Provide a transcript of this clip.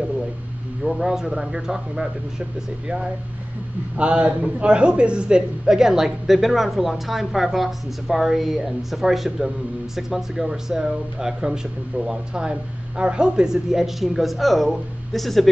Able to like, your browser that I'm here talking about didn't ship this API. Our hope is that, again, like they've been around for a long time, Firefox and Safari shipped them 6 months ago or so. Chrome shipped them for a long time. Our hope is that the Edge team goes, oh, this is a big